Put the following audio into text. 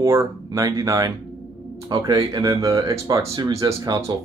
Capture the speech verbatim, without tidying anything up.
ninety-nine. Okay, and then the Xbox Series S console,